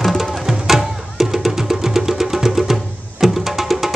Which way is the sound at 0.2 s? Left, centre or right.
Centre.